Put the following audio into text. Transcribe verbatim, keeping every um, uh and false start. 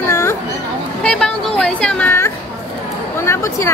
呢？可以帮助我一下吗？我拿不起来。